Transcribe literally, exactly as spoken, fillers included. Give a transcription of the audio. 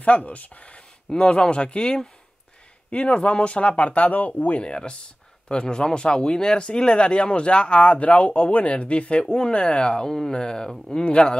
Nos vamos aquí y nos vamos al apartado Winners. Entonces nos vamos a Winners y le daríamos ya a Draw a Winner. Dice un, eh, un, eh, un ganador.